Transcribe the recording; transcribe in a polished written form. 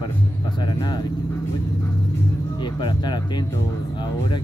pasara nada, ¿viste? Pero bueno, es para estar atento ahora.